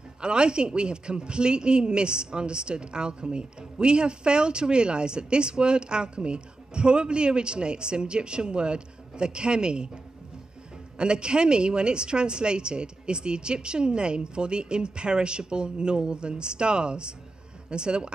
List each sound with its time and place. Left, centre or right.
0.2 s a woman's voice: right
11.0 s a woman's voice: right